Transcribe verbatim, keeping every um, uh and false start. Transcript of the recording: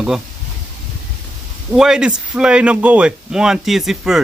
Go. Why this fly no go away? I want taste it first.